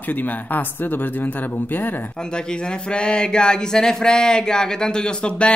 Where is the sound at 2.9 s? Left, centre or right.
Centre.